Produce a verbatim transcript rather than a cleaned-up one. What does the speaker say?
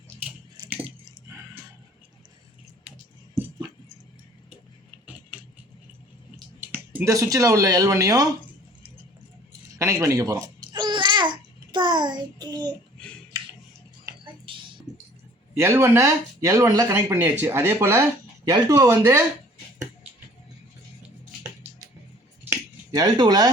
இந்த சுவிட்சில் உள்ள எல் ஒன்னையும் கனெக்ட் பண்ணிக்க போகிறோம். எல் ஒன்னை எல் ஒன்னில் கனெக்ட் பண்ணியாச்சு. அதே போல் எல் டூவை வந்து எல் டூவில்.